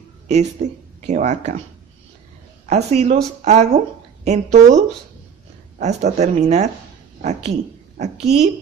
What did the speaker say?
Este que va acá. Así los hago en todos hasta terminar aquí. Aquí.